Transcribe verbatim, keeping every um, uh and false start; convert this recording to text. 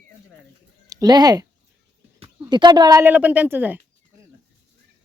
लय आहे. ती कडवाळ आलेलं पण त्यांचंच आहे.